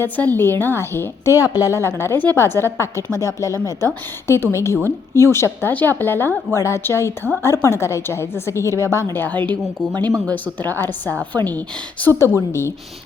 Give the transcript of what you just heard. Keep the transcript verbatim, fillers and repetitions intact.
लेणं आहे ते आपल्याला लागणार आहे, जे बाजारात पॅकेटमध्ये आपल्याला मिळतं ते तुम्ही घेऊन येऊ शकता, जे आपल्याला वडाच्या इथं अर्पण करायचे आहे. जसं की हिरव्या बांगड्या, हळदी कुंकू, मणिमंगळसूत्र, आरसा, फणी, सुतगुंडी.